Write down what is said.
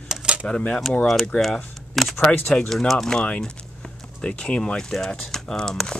Got a Matt Moore autograph. These price tags are not mine. They came like that.